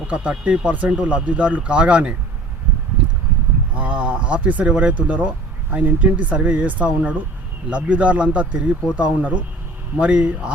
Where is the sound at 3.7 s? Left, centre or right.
Right.